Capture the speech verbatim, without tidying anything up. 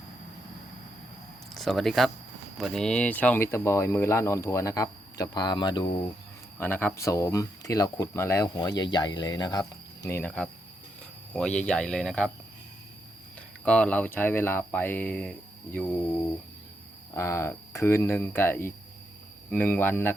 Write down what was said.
สวัสดีครับ วันนี้ช่องมิสเตอร์บอยมือล่านอนทัวร์นะครับ จะพามาดูนะครับโสมที่เราขุดมาแล้วหัวใหญ่ ๆ เลยนะครับ นี่นะครับ หัวใหญ่ ๆ เลยนะครับ ก็เราใช้เวลาไป อยู่ คืนหนึ่งกับอีก หนึ่งวันนะ